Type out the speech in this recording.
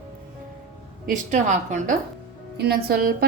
ಇಷ್ಟು ಹಾಕ್ಕೊಂಡು ಇನ್ನೊಂದು ಸ್ವಲ್ಪ.